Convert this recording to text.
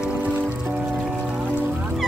(no speech)